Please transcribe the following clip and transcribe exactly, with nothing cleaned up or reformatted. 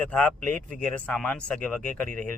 તથા પ્લેટ વગેરે સામાન સગે વગે કરી રહેલ.